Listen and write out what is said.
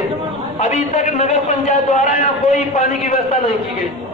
अभी तक नगर पंचायत द्वारा यहाँ कोई पानी की व्यवस्था नहीं की गई।